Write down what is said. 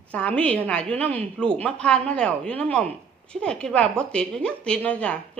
สามีขนาดอยู่นำลูกมาผ่านมาแล้ว อยู่นำอ้อม ทีแรกคิดว่าบ่ติด ก็ยังติดเนาะจ้ะ